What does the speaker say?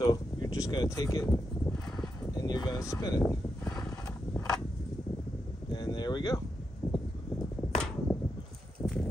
So you're just going to take it and you're going to spin it. And there we go.